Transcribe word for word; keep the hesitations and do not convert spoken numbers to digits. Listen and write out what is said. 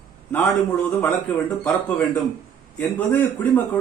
நாடு முழுவதும் வளர்க்க வேண்டும், பரப்ப வேண்டும் என்பது குடிமக்களுடைய.